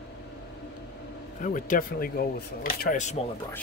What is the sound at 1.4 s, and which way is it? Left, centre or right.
Speech, left.